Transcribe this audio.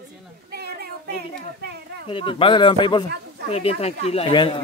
Pásale, don Pey, porfa. Pero bien tranquila. Bien.